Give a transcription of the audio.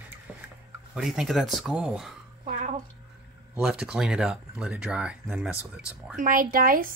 What do you think of that skull? Wow. We'll have to clean it up, let it dry, and then mess with it some more. My dice.